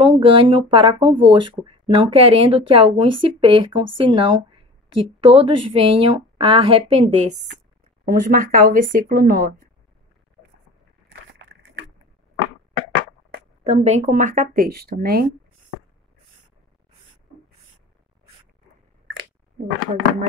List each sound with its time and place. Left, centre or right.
0.1 s speech: right
8.0 s speech: right
13.7 s speech: right